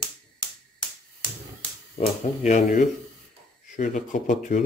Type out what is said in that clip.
Bakın yanıyor. Şöyle kapatıyorum.